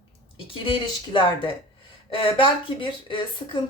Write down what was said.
İkili ilişkilerde belki bir sıkıntı.